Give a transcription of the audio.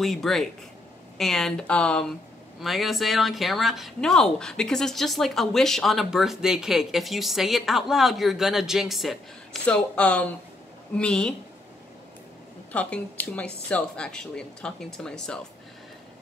Break. And, am I gonna say it on camera? No, because it's just like a wish on a birthday cake. If you say it out loud, you're gonna jinx it. So, me, I'm talking to myself, actually. I'm talking to myself.